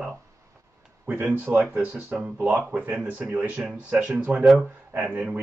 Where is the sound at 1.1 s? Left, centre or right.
Centre.